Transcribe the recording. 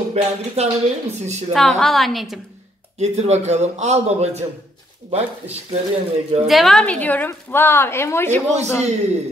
Çok beğendi. Bir tane verir misin Şilan'a? Tamam, al anneciğim. Getir bakalım. Al babacığım. Bak ışıkları yanıyor, gördün mü? Devam ediyorum. Wow, emoji buldum. Emoji.